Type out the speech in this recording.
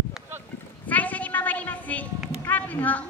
最初に守りますカープの。